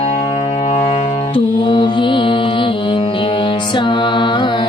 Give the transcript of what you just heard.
तू ही निशान।